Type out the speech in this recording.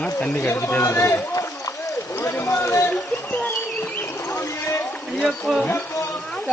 தண்ணி கடிச்சிட்டே வந்துருக்கும்.